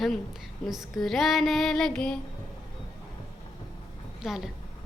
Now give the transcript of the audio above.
हम मुस्कुराने लगे. झालं.